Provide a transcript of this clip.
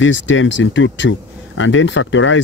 These terms into 2 and then factorize.